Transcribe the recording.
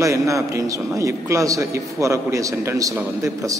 என்ன அப்படின்னு சொன்னால், if class if வரக்கூடிய சென்டென்ஸில் வந்து.